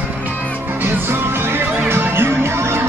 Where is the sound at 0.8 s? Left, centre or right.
Right.